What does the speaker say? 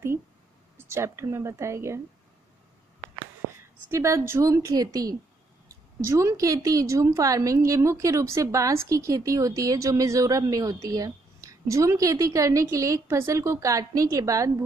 थी, इस चैप्टर में बताया गया है। इसके बाद झूम खेती। झूम खेती, झूम फार्मिंग, ये मुख्य रूप से बांस की खेती होती है जो मिजोरम में होती है। झूम खेती करने के लिए एक फसल को काटने के बाद।